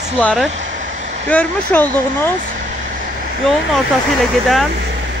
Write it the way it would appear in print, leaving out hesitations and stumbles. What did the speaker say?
Suları görmüş olduğunuz yolun ortası ilə gedən.